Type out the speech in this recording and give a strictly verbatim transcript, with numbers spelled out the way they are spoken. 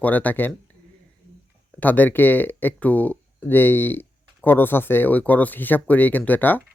করে থাকেন তাদেরকে একটু যেই খরচ আছে ওই খরচ হিসাব করেই কিন্তু এটা।